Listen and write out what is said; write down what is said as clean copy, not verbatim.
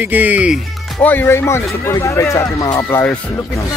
Oy, Raymond, ito po nag-invite sa ating mga ka-flyers.